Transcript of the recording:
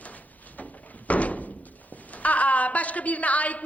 Aa, başka birine ait.